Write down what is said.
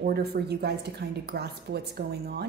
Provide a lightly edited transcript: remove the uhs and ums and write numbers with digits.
Order for you guys to kind of grasp what's going on.